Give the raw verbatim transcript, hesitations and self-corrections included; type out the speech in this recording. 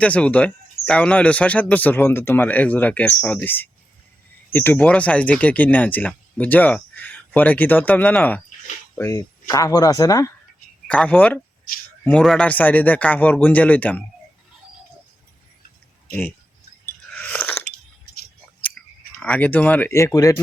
আছে বোধ হয়, তাও না হলে ছয় সাত বছর পর্যন্ত তোমার এক জোড়া ক্যাশ পাওয়া দিছি। একটু বড় সাইজ দেখে কিনে আনছিলাম, বুঝছো? পরে কি ধরতাম জানো, ওই কাপড় আছে না, কাপড় মোড়াটার সাইডে দিয়ে কাপড় গুঞ্জে লইতাম। এই আগে তোমার একুরেট।